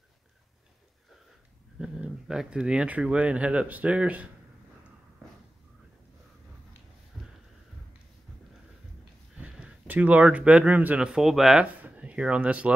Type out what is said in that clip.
And back to the entryway and head upstairs. Two large bedrooms and a full bath here on this level.